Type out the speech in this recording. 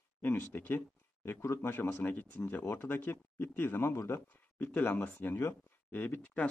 en üstteki, kurutma aşamasına gittiğinde ortadaki, bittiği zaman burada bitti lambası yanıyor. Bittikten